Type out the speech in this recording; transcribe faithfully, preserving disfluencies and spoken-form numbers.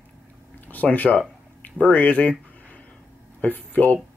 Slingshot. Very easy. I feel